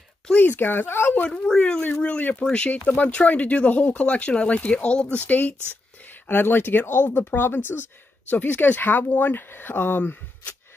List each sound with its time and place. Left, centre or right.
0.4 s speech: left
1.5 s speech: centre
6.2 s speech: left
8.3 s speech: left